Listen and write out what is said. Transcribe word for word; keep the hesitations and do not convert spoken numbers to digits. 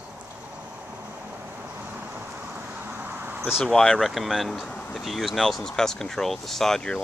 This is why I recommend, if you use Nelson's Pest Control, to sod your